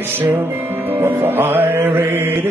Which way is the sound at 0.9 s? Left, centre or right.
Right.